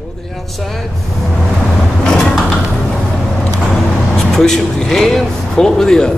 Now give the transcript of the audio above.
Go to the outside. Just push it with your hand, pull it with the other.